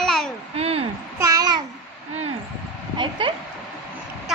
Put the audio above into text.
అయితే.